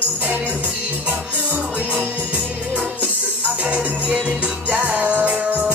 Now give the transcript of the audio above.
And it's he who wins. I said it's getting down.